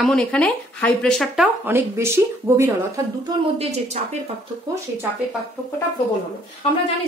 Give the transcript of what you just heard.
এখানে হাই প্রেশারটাও অনেক বেশি গভীর হলো, অর্থাৎ দুটোর মধ্যে যে চাপের পার্থক্য, সেই চাপের পার্থক্যটা প্রবল হলো। আমরা জানি।